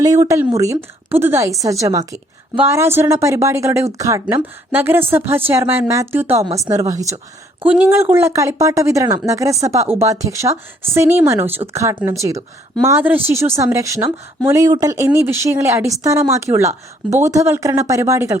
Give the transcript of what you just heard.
മുലയൂട്ടൽ മുറിയും പുതുതായി സജ്ജമാക്കി. വാരാചരണ പരിപാടികളുടെ ഉദ്ഘാടനം നഗരസഭാ ചെയർമാൻ മാത്യു തോമസ് നിർവഹിച്ചു. കുഞ്ഞുങ്ങൾക്കുള്ള കളിപ്പാട്ട വിതരണം നഗരസഭാ ഉപാധ്യക്ഷ സെനി മനോജ് ഉദ്ഘാടനം ചെയ്തു. മാതൃ ശിശു സംരക്ഷണം, മുലയൂട്ടൽ എന്നീ വിഷയങ്ങളെ അടിസ്ഥാനമാക്കിയുള്ള ബോധവൽക്കരണ പരിപാടികൾ.